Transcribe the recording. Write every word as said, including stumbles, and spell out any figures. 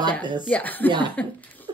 That. This. Yeah. Yeah.